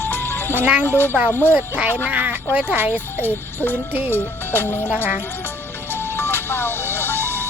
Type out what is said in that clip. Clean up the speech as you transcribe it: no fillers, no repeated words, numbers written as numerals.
มานั่งดูบ่าวมืดไถนาโอ้ยไถไอ้พื้นที่ตรงนี้นะคะ เป่า